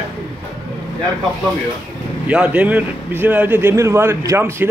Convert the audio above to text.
Yer kaplamıyor. Ya demir, bizim evde demir var. Cam.